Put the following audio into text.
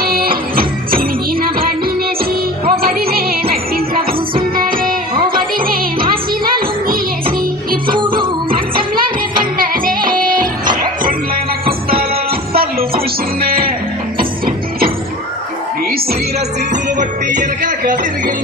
చినిగిన బనినేసి ఓ వదినే నట్టింట్ల కూసుంటాడే, ఓ వదినే మాసిన లుంగి వేసి ఇప్పుడు మంచంలానే పంటడే. పెళ్ళైన కొత్తాల అత్తర్లు పూసిందే, నీ సీర సింగులు బట్టి వెనక తిరిగి.